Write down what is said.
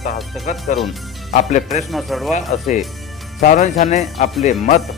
हस्तगत करून आपले प्रश्न सोडवा असे सारांशाने आपले मत.